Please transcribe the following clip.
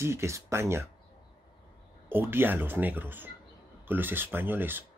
Sí que España odia a los negros, que los españoles.